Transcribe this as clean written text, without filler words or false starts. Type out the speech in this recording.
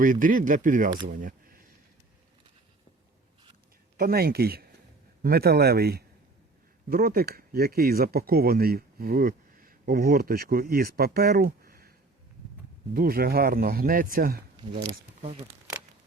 Дріт для підв'язування. Тоненький металевий дротик, який запакований в обгорточку із паперу. Дуже гарно гнеться. Зараз покажу.